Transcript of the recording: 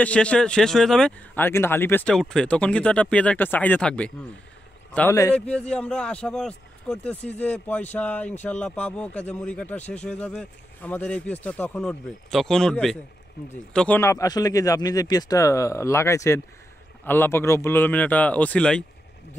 শেষ হয়ে যাবে, আর কিন্তু হালি পেঁয়াজটা উঠবে, তখন কিন্তু একটা পেঁয়াজের একটা চাহিদা থাকবে। তাহলে এই পেঁয়াজই আমরা আশাবাদ করতেছি যে পয়সা ইনশাল্লাহ পাবো, কাজে মুড়ি কাটা শেষ হয়ে যাবে, আমাদের এই পেঁয়াজটা তখন উঠবে। তখন উঠবে। তখন আসলে কি যে আপনি যে পেঁয়াজটা লাগাইছেন, আল্লাহ পাক রব্বুল আলামিন একটা ওসিলাই।